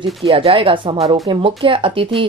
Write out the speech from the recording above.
किया जाएगा। समारोह के मुख्य अतिथि।